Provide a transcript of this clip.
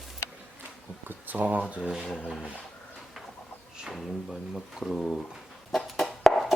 Ka cha ze. Shine by Macro.